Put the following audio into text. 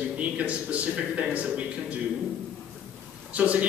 Unique and specific things that we can do. So it's an